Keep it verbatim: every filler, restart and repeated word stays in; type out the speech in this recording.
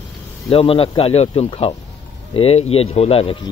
लो मुनक्का, लो तुम खाओ। ये ये झोला रखिए।